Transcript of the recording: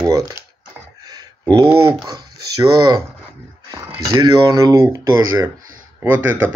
Вот. Лук, все. Зеленый лук тоже. Вот это.